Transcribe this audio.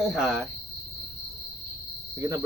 Ha? Sige na.